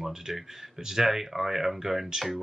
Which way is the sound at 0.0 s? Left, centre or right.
Centre.